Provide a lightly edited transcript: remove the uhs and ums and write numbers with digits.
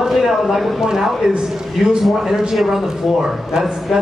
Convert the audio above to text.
One thing I would like to point out is use more energy around the floor. That's